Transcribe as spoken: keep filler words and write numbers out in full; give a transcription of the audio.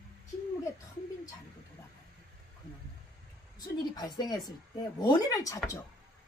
침묵의 텅 빈 자리로 돌아가야 돼요. 근원으로. 무슨 일이 발생했을 때 원인을 찾죠.